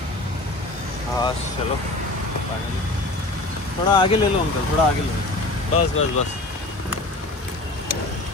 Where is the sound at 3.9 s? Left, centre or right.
Centre.